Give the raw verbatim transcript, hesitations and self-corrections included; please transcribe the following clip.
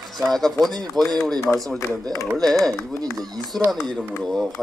자, 아까 본인이 본인이 우리 말씀을 드렸는데 원래 이분이 이제 이수라는 이름으로.